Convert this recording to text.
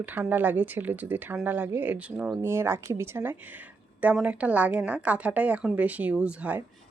ঠান্ডা লাগে, ছেলে যদি ঠান্ডা লাগে এর জন্য নিয়ে রাখি বিছানায়, তেমন একটা লাগে না, কাঁথাটাই এখন বেশি ইউজ হয়।